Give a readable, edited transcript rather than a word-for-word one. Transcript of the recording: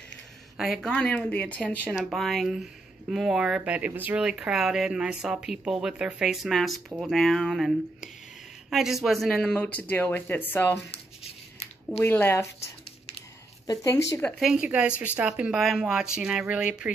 I had gone in with the intention of buying more, but it was really crowded and I saw people with their face masks pulled down and I just wasn't in the mood to deal with it, so we left. But thank you guys for stopping by and watching. I really appreciate